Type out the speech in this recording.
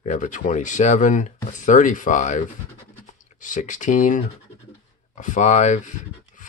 We have a 27, a 35, 16, a 5,